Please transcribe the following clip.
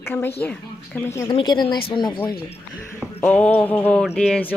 Come right here. Come right here. Let me get a nice one of you. Oh, there's.